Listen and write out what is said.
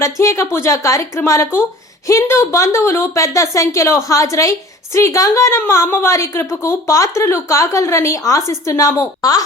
ప్రత్యేక పూజా కార్యక్రమాలకు హిందూ బంధువులు పెద్ద సంఖ్యలో హాజరై శ్రీ గంగానమ్మ అమ్మవారి కృపకు పాత్రలు కాగలరని ఆశిస్తున్నాము.